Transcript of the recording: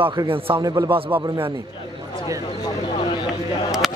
आखिर गेंद, सामने बल्लेबाज बाबर मियानी।